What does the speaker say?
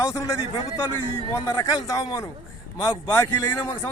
అవసరం లేదు. ఈ ప్రభుత్వాలు ఈ 100 రకాల చావమాను మాకు బాకీలైనా మాకు.